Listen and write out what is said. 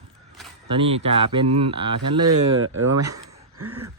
ตัวนี้จะเป็นเทรลเลอร์เออไม่